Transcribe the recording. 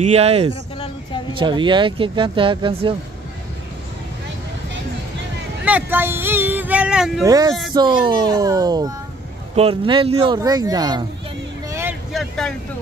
Es. Chavilla es quien canta esa canción. Me caí de las nubes. ¡Eso! Cornelio Reyna.